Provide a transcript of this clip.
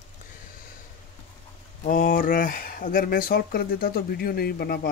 और अगर मैं सॉल्व कर देता तो वीडियो नहीं बना पाता।